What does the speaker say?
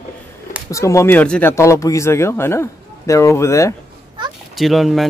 उसको मम्मीहरू चाहिँ त्यहाँ तल पुगिसक्यो, होइन? They're over there. चिलोन।